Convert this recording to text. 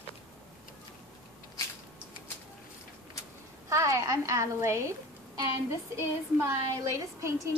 Hi, I'm Adelaide, and this is my latest painting.